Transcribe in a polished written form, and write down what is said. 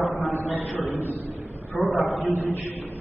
Manufacturing, product usage.